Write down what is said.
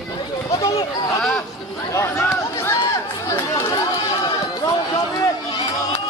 Hadi oğlum. Bravo Kamil.